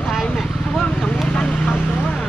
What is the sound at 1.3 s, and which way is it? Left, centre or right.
Vehicle, left.